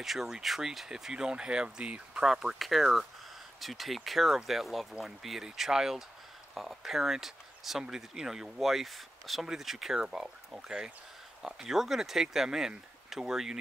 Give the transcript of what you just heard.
At your retreat, if you don't have the proper care to take care of that loved one, be it a child, a parent, somebody that, you know, your wife, somebody that you care about, okay? You're going to take them in to where you need.